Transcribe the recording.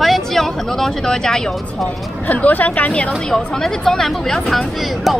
发现基隆很多东西都会加油葱，很多像干面都是油葱，但是中南部比较常是肉。